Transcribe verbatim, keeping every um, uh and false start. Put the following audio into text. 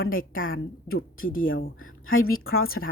ในการหยุดทีเดียว ให้วิเคราะห์สถ